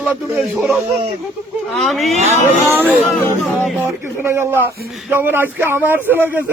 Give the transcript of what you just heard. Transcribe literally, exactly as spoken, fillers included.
আল্লাহ, তুমি এই স্বৈরাচারকে খতম করো। আমার কিছু নাই আল্লাহ, যেমন আজকে আমার ছেলে গেছে।